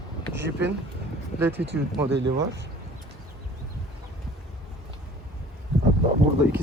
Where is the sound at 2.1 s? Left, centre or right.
Right.